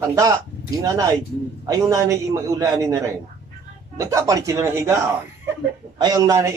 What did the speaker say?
Tanda, yung nanay. Ay, yung nanay maiulanin na rin. Nagkapalit sila ng higaan. Ay, ang nanay.